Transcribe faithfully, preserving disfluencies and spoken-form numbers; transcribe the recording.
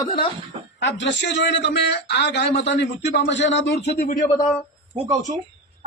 માતાના આપ દ્રશ્ય જોઈને તમે આ ગાય માતાની મૃત્યુ પામે છે એના દૂર સુધી વિડીયો બતાવો. હું કહું છું.